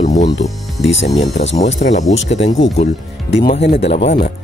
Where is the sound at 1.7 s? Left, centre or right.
Left.